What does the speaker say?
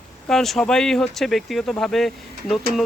কারণ সবাই হচ্ছে ব্যক্তিগতভাবে নতুন।